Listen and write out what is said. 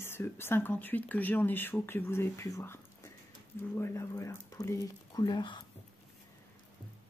Ce 58 que j'ai en écheveau que vous avez pu voir. Voilà, voilà pour les couleurs.